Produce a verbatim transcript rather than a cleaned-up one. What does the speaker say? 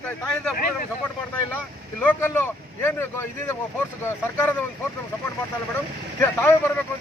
ತಾಯಿಂದ ನಮ್ಗೆ ಸಪೋರ್ಟ್ ಮಾಡ್ತಾ ಇಲ್ಲ. ಈ ಲೋಕಲ್ಲು ಏನು ಇದಿದೆ ಫೋರ್ಸ್, ಸರ್ಕಾರದ ಒಂದು ಫೋರ್ಸ್ ನಮ್ಗೆ ಸಪೋರ್ಟ್ ಮಾಡ್ತಾ ಇಲ್ಲ ಮೇಡಮ್. ತಾವೇ ಬರಬೇಕು.